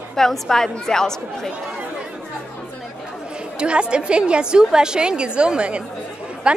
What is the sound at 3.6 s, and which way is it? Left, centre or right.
A woman's voice, centre.